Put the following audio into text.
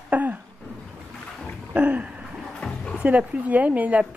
C'est la plus vieille, mais la